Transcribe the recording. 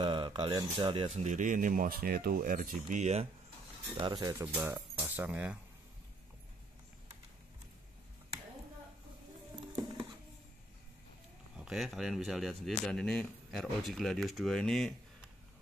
Kalian bisa lihat sendiri, ini mouse-nya itu RGB ya. Ntar saya coba pasang ya. Oke, kalian bisa lihat sendiri. Dan ini ROG Gladius 2 ini.